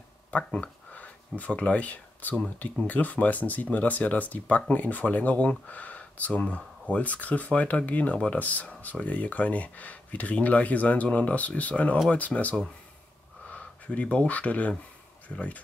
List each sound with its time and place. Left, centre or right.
0.5 s speech: left